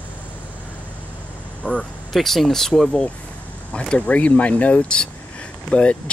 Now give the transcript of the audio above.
Or fixing the swivel. I have to read my notes, but